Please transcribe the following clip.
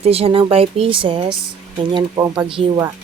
Ito siya ng by pieces. Ganyan po ang paghiwa.